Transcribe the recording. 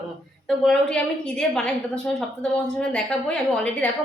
তো গোলা রুটি আমি কী দিয়ে বানাই সেটা তোর সঙ্গে সব তো তোমার সঙ্গে দেখাবোই। আমি অলরেডি দেখো।